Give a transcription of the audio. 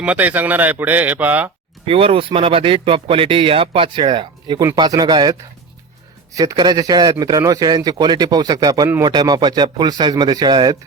किंमतही सांगणार आहे पुढे. हे पहा, pure Osmanabadi top quality या पाच शेळ्या, एकूण पाच नग आहेत. शेतकऱ्याच्या शेळ्या आहेत मित्रांनो. शेळ्यांची क्वालिटी पाहू शकता आपण. मोठ्या मापाच्या फुल साईज मध्ये शेळ्या आहेत.